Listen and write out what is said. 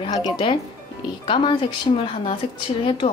하게 될 이 까만색 심을 하나 색칠을 해두었고.